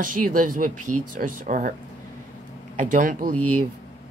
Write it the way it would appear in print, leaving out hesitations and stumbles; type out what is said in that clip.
She lives with Pete's or her, I don't believe.